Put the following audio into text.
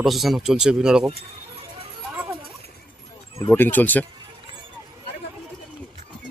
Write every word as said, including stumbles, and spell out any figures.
Photo session চলছে, বিভিন্ন রকম বোটিং চলছে।